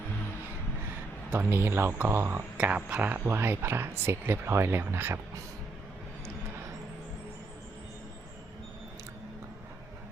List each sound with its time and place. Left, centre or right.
1.3 s speech: right
2.6 s speech: centre
3.2 s speech: right